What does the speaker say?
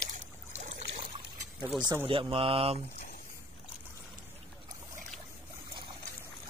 Nagunsa mo diya, ma'am?